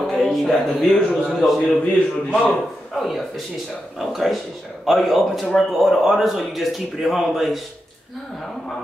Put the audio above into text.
Okay, you got the visuals. We gonna get a visual this year. Oh yeah, for shit show. Okay. Shit show. Are you open to work with other artists, or you just keep it at home base? Nah, I'm